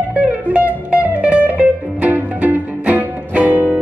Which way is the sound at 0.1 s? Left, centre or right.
Right.